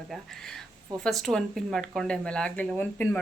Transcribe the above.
First ಒಂದು pin ಮಾಡಿಕೊಂಡೆ, ಆಮೇಲೆ ಆಗಲಿಲ್ಲ, ಒಂದು ಪಿನ್.